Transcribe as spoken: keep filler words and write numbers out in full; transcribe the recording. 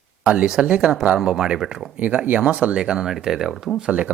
ಅಲ್ಲಿ ಸಲ್ಲೇಖನ ಪ್ರಾರಂಭ ಮಾಡಿಬಿಟ್ರು. ಈಗ ಯಮ ಸಲ್ಲೇಖನ ನಡೀತಾ ಇದೆ ಅವ್ರದ್ದು ಸಲ್ಲೇಖನ.